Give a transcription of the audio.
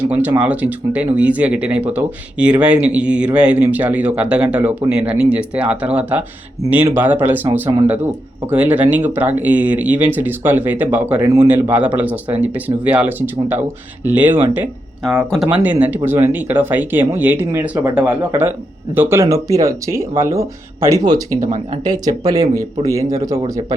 కొంచెం ఆలోచించుకుంటే నువ్వు ఈజీగా గెటిన్ అయిపోతావు. ఈ 25 నిమిషాలు, ఇది ఒక అర్ధ గంట లోపు నేను రన్నింగ్ చేస్తే ఆ తర్వాత నేను బాధపడాల్సిన అవసరం ఉండదు. ఒకవేళ రన్నింగ్ ఈ ఈవెంట్స్ డిస్క్వాలిఫై అయితే ఒక 2-3 నెలలు బాధపడాల్సి వస్తుందని చెప్పేసి నువ్వే ఆలోచించుకుంటావు. లేదు అంటే కొంతమంది ఏంటంటే ఇప్పుడు చూడండి, ఇక్కడ 5K ఏమో 18 మినిట్స్లో పడ్డ వాళ్ళు అక్కడ డొక్కల నొప్పి వచ్చి వాళ్ళు పడిపోవచ్చు కొంతమంది. అంటే చెప్పలేము, ఎప్పుడు ఏం జరుగుతుందో కూడా చెప్పలేము.